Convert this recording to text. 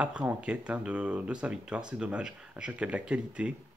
Après enquête, hein, de sa victoire. C'est dommage. Un cheval qui a de la qualité.